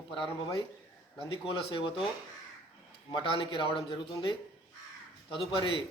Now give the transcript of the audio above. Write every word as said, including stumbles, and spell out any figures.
ప్రారంభమై నందికోల సేవతో మఠానికి రావడం జరుగుతుంది. తదుపరి.